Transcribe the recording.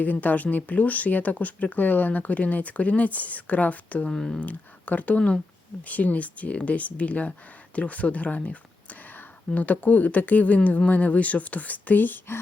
Вінтажний плюш я також приклеїла на корінець. Корінець з крафт картону, щільність десь біля 300 грамів. Ну, такий він в мене вийшов товстий.